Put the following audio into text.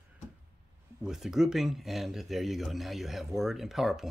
with the grouping, and there you go. Now you have Word and PowerPoint.